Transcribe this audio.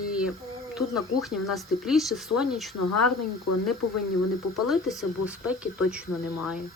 І тут на кухні в нас тепліше, сонячно, гарненько, не повинні вони попалитися, бо спеки точно немає.